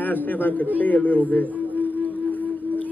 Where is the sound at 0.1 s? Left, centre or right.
Left.